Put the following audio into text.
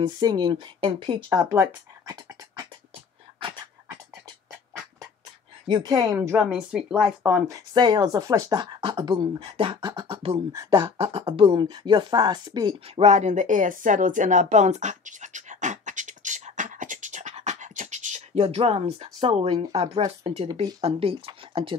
Singing in peach our blood. You came drumming sweet life on sails of flesh. Da ah boom, da ah boom, da ah boom. Your fast beat riding the air settles in our bones. Your drums soloing our breath into the beat, unbeat, unto.